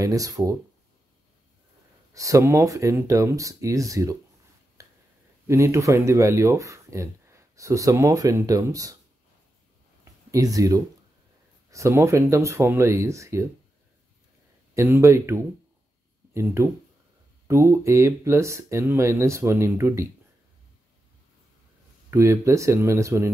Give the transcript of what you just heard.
Minus 4. Sum of n terms is 0. You need to find the value of n. So sum of n terms is 0. Sum of n terms formula is here n by 2 into 2a plus n minus 1 into d. 2a plus n minus 1.